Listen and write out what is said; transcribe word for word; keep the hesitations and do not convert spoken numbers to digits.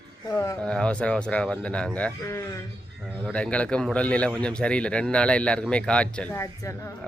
அஹ் அவசர அவசரம் வந்து நாங்கள். ம். அதோட எங்களுக்கும் உடல்நிலை கொஞ்சம் சரியில்லை. ரெண்டு நாளாக எல்லாருக்குமே காய்ச்சல். காய்ச்சல்.